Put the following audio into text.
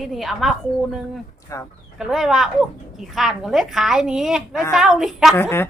ที่นี่เอามาคู่หนึ่ง ครับ ก็เลยว่าอู้ขี้ข้านก็เลยขายหนี้เลยเศร้าเลี้ยง